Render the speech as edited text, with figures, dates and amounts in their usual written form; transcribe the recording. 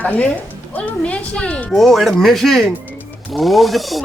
তাহলে ওলো মেশিন। ও এটা মেশিন। ও যে।